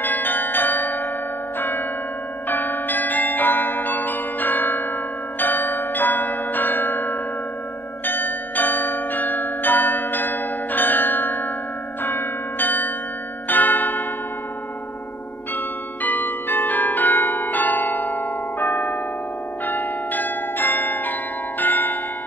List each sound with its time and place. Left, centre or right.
0.0 s change ringing: left
1.6 s church bell: left
2.4 s change ringing: left
13.5 s bell: left
15.5 s change ringing: left